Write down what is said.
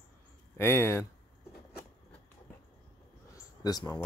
And this is my wife.